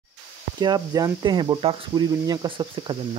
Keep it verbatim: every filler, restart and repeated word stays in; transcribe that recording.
क्या आप जानते हैं बोटॉक्स पूरी दुनिया का सबसे खतरनाक।